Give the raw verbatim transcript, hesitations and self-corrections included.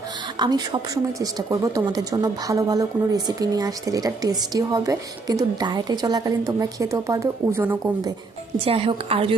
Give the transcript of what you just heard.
আমি সব সময় চেষ্টা করব তোমাদের জন্য ভালো ভালো কোনো রেসিপি নিয়ে আসতে, যেটা টেস্টি হবে, কিন্তু ডায়েটে চলাকালীন তোমরা খেতেও পারবে, ওজনও কমবে। যাই হোক, আর।